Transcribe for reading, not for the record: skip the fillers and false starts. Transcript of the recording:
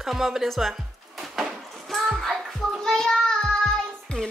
Come over this way. Mom, I close my eyes. You